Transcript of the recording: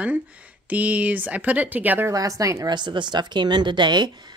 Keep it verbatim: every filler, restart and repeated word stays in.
These, I put it together last night and the rest of the stuff came in today.